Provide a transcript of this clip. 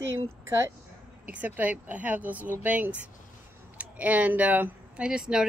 Same cut, except I have those little bangs. And I just noticed.